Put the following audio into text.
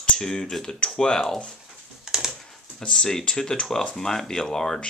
2 to the 12th. Let's see, 2 to the 12th might be a large